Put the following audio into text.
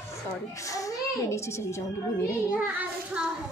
Sorry, मैं नीचे चली जाऊँगी, मैं नहीं रहूँगी।